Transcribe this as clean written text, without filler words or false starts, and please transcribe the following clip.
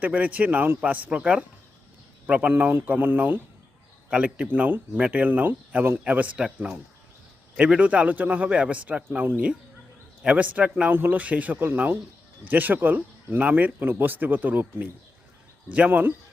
পেরেছি নাউন পাঁচ প্রকার: proper noun, common noun, collective noun, material noun এবং অ্যাবস্ট্রাক্ট নাউন। এই ভিডিওতে আলোচনা হবে অ্যাবস্ট্রাক্ট নাউন নিয়ে। অ্যাবস্ট্রাক্ট নাউন হলো সেই সকল নাউন যে সকল নামের কোনো বস্তুগত রূপ নেই। যেমন